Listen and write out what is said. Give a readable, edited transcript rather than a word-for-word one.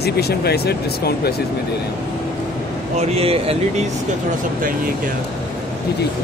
Exhibition price है, discount prices में दे रहे हैं। और ये LEDs का थोड़ा सा बताइए क्या? जी।